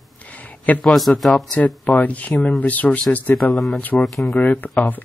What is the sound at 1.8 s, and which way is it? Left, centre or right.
Speech, left.